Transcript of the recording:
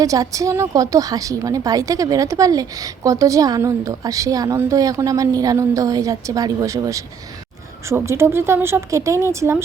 যাচ্ছে যেন কত হাসি, মানে বাড়ি থেকে বেরোতে পারলে কত যে আনন্দ, আর সেই আনন্দই এখন আমার নিরানন্দ হয়ে যাচ্ছে বাড়ি বসে বসে। সবজি টবজি তো আমি সব কেটেই নিয়েছিলাম।